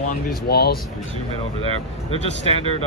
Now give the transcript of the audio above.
Along these walls, we zoom in over there, they're just standard.